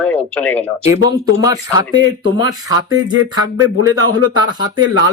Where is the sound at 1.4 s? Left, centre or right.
Centre.